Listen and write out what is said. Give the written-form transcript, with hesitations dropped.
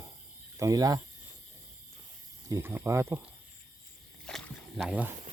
ตรงนี้ละ นี่ครับว่าตัว ไหลวะ